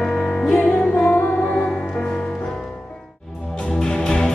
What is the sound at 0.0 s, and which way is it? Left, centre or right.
Music, centre.